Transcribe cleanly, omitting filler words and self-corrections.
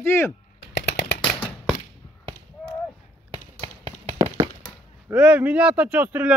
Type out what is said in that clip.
Один. Эй, в меня-то что стреляешь?